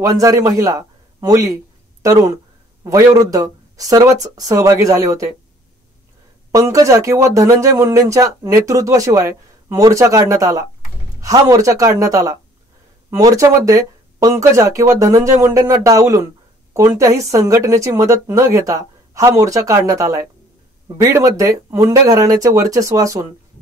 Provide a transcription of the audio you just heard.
वंजारी महिला, मुली, तरुण, वयोवृद्ध सर्वच सहभागी झाले होते. पंकजा किंवा धनंजय मुंडेंच्या नेतृत्वाशिवाय मोर्चा काढण्यात आला. हा मोर्चा काढण्यात आला. मोर्चामध्ये पंकजा किंवा धनंजय मुंडेंना डावलून कोणत्याही संघटनेची मदत न घेता हा मोर्चा काढण्यात आलाय. बीडमध्ये मुंडे घराण्याचे वर्चस्व असून.